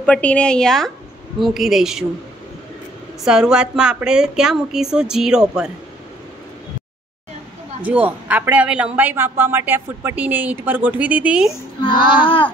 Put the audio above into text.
પટ્ટીને અહીંયા મૂકી દઈશું. શરૂઆતમાં આપણે ક્યાં મૂકીશું? 0 પર. જુઓ, આપણે હવે લંબાઈ માપવા માટે આ ફૂટપટ્ટીને ઈંટ પર ગોઠવી દીધી. હા.